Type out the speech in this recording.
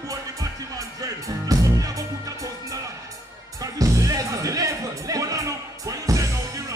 The Batman dread. You come here go put $1,000. Level, level, level. Hold on now. When you say now the